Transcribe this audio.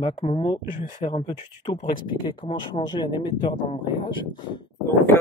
MacMomo, je vais faire un petit tuto pour expliquer comment changer un émetteur d'embrayage. Donc